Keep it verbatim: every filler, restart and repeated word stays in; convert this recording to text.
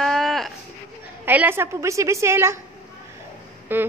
Ayla sapu bersih-bersih Ayla. Hmm.